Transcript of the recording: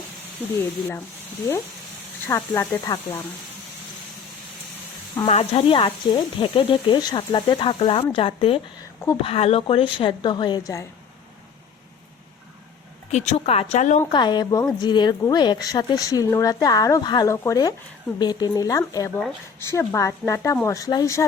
দিয়ে দিলাম, দিয়ে সাতলাতে থাকলাম। মাঝারি আঁচে ঢেকে ঢেকে সাতলাতে থাকলাম যাতে খুব ভালো করে সেদ্ধ হয়ে যায়। কিছু কাঁচা লঙ্কা এবং জিরের গুঁড়ো একসাথে শিলনোড়াতে আরও ভালো করে বেটে নিলাম এবং সে বাটনাটা মশলা হিসাবে।